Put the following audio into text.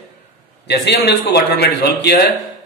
जैसे ही हमने उसको वाटर में डिसॉल्व किया है,